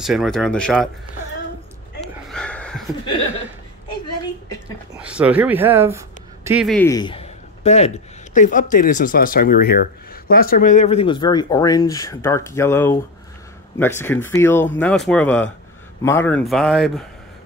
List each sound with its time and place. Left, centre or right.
0.0 s speech: centre
2.3 s a sound: centre
4.9 s speech: centre